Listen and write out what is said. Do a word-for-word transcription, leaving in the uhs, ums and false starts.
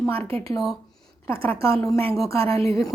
మార్కెట్లో రకరకాలు మ్యాంగో కారాలు ఇవి.